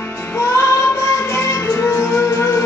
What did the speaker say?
Popă de grâu.